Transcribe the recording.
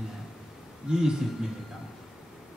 20 มิลลิกรัม